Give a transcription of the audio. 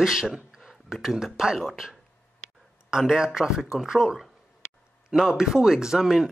Between the pilot and air traffic control. Now, before we examine